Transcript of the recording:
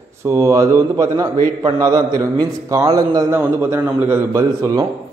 So அது வந்து பார்த்தீங்கன்னா வெயிட் பண்ணால் தான் தெரியும். மீன்ஸ் காலங்கள் தான் வந்து பார்த்தீங்கன்னா நம்மளுக்கு அது பதில் சொல்லும்.